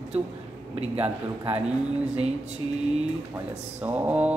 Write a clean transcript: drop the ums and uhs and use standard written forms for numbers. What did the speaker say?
Obrigado pelo carinho, gente. Olha só.